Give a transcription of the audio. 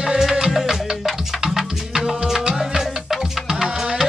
(no speech)